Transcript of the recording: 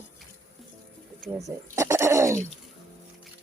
Etu ase.